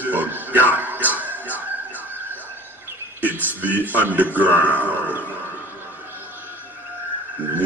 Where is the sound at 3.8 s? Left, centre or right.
Right.